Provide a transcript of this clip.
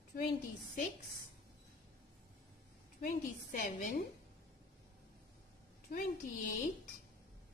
26, 27, 28.